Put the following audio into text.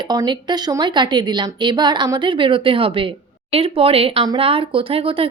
অনেকটা সময় কাটিয়ে দিলাম। এবার আমাদের বেরোতে হবে। এরপরে আমরা আর কোথায় কোথায়।